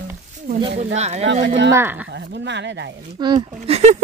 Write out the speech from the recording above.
บุญมา บุญมา บุญมาได้ได้อีหลี